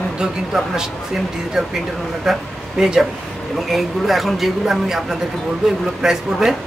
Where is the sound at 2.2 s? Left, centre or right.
Centre.